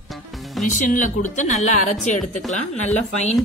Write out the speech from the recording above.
மிஷினில் கொடுத்து நல்லா அரைச்சி எடுத்துக்கலாம். நல்லா ஃபைன்.